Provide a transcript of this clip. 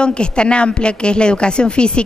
Que es tan amplia, que es la educación física.